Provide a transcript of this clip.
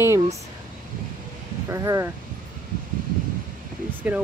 Games for her. She's gonna